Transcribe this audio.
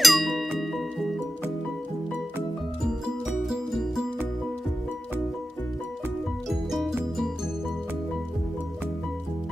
(no speech)